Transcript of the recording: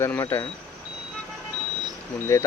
అనమాట. ముందైతే.